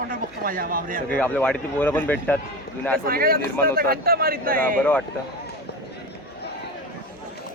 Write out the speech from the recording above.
सगळे आपल्या वाडीतली पोरं पण भेटतात, जुन्या आठवणी निर्माण होतात, जरा बरं वाटतं.